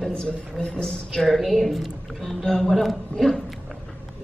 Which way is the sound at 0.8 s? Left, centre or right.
Centre.